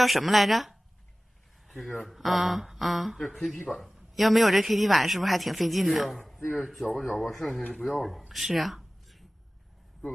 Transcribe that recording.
叫什么来着？这个这 KT 板。要没有这 KT 板，是不是还挺费劲的？对啊，这个搅和搅和，剩下就不要了。是啊。